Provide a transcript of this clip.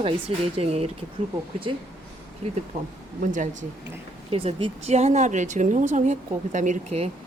있을 예정이에요. 이렇게 굴곡, 그지? 빌드폼 뭔지 알지? 네. 그래서 릿지 하나를 지금 형성했고, 그 다음에 이렇게.